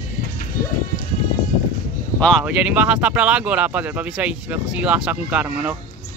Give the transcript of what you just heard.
Ó lá, o Rogerinho vai arrastar pra lá agora, rapaziada. Pra ver se vai conseguir laçar com o cara, mano, ó.